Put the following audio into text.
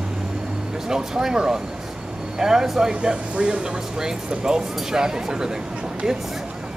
There's no timer on this. As I get free of the restraints, the belts, the shackles, everything, it's